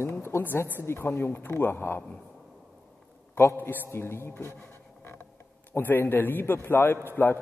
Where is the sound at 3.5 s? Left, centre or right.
Left.